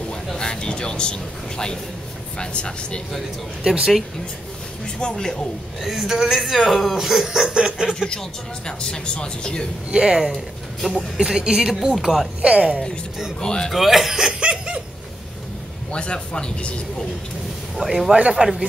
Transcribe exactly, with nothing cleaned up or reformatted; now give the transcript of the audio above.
Andy Johnson played fantastic. Dempsey? He was, he was well little. He's not little. Andrew Johnson is about the same size as you. Yeah. The, is, it, is he the bald guy? Yeah. He was the bald guy. Guy. Why is that funny? Because he's bald. Why, why is that funny? Because